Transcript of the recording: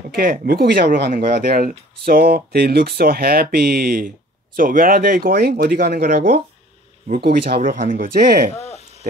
오케이. 물고기 잡으러 가는 거야. They look so happy. So where are they going? 어디 가는 거라고? 물고기 잡으러 가는 거지?